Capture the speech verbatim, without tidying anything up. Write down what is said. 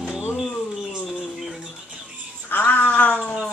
Ooh. Ah.